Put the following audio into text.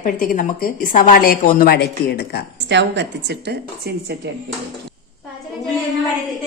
അപ്പോഴത്തേക്ക് നമുക്ക് സവാളയൊക്കെ ഒന്ന് വഴറ്റിയെടുക്കാം. സ്റ്റൗ കത്തിച്ചിട്ട് ചീനിച്ചട്ടി അടുപ്പിലേക്ക്.